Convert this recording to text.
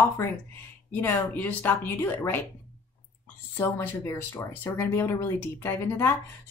Offerings, you know, you just stop and you do it, right? So much of a bigger story. So we're going to be able to really deep dive into that.